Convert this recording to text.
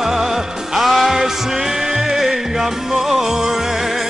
I sing amore.